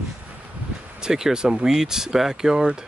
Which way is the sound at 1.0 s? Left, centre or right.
Centre.